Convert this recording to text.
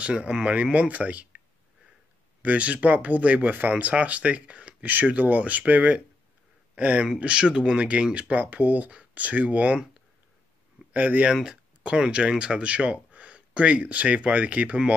And Manny Monthé. Versus Blackpool, they were fantastic. They showed a lot of spirit. They should have won against Blackpool 2-1. At the end, Connor Jennings had a shot. Great save by the keeper,